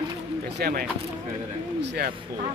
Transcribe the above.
เป็นเสื้อไหม เสื้ออะไร เสื้อปู่